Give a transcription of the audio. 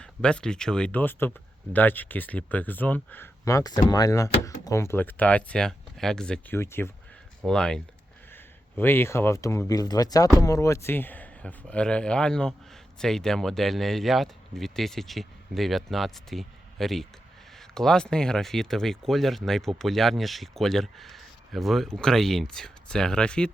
Безключовий доступ, датчики сліпих зон, максимальна комплектація Executive Line. Виїхав автомобіль в 2020 році. Реально це йде модельний ряд 2019 рік. Класний графітовий колір, найпопулярніший колір в українців. Це графіт.